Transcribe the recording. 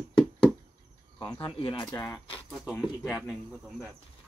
ของท่านอื่นอาจจะผสมอีกแบบหนึ่งผสมแบบ